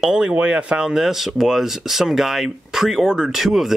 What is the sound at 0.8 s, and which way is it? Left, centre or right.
Speech, centre.